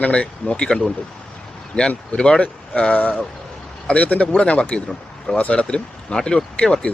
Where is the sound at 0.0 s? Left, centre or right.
Left.